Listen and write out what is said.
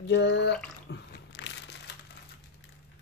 เยอะ